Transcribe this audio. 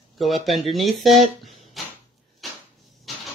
Go up underneath it.